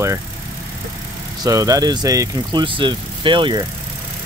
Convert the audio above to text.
So that is a conclusive failure.